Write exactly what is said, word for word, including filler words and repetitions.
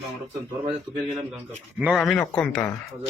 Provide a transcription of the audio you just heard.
Nok amin okkom ta?